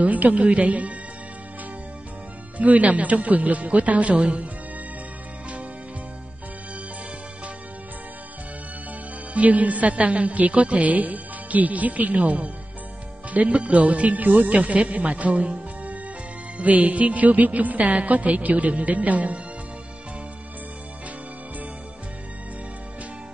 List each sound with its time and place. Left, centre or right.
0.0 s a woman's voice: right
2.5 s a woman's voice: right
4.1 s speech: right
9.3 s a woman's voice: right